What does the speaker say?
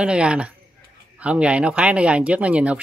Nó ra nè. Hôm ngày nó phái nó ra trước nó nhìn hụt.